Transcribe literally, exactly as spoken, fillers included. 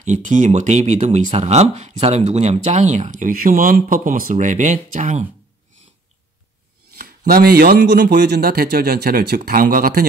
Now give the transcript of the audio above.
이 D 뭐 데이비드 뭐 이 사람, 이 사람이 누구냐면 짱이야. 여기 Human Performance Lab의 짱. 그 다음에 연구는 보여준다, that절 전체를. 즉 다음과 같은.